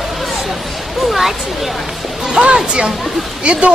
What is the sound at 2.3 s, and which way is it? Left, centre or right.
Speech, right.